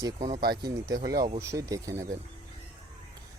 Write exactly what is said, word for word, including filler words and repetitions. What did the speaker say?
যে কোনো পাখি নিতে হলে অবশ্যই দেখে নেবেন।